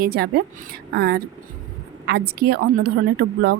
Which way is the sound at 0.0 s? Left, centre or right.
Right.